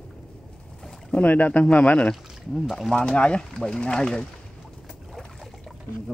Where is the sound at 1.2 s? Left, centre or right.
Left; by 4.2 s centre.